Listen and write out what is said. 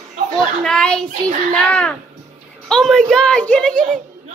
Fortnite Season 9. Oh my God, get it, get it.